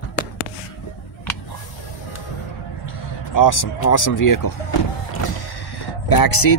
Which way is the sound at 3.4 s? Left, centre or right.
Left.